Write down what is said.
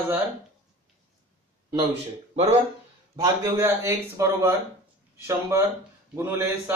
900, बरोबर. भाग देऊया, एक्स बरोबर 100 गुणुले.